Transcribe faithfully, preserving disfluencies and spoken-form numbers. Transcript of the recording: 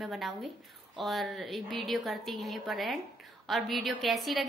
मैं बनाऊंगी। और ये वीडियो करती हूँ यहीं पर एंड। और वीडियो कैसी लगी?